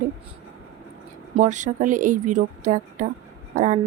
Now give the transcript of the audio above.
বর্ষাকালে এই বিরক্ত একটা রান্না।